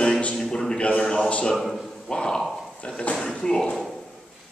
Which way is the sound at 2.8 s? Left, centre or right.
Left.